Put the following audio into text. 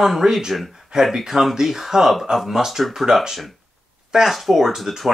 Region had become the hub of mustard production. Fast forward to the